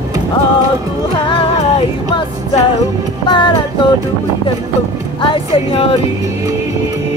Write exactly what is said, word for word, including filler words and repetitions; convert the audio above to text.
Oguhai masau para todo tempo. Ay, señorita.